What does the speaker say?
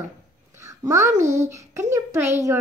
Mommy, can you play your